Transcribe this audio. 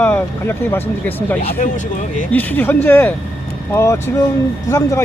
간략하게 말씀드리겠습니다. 예, 앞에 보시고요. 예. 20시 현재 지금 부상자가.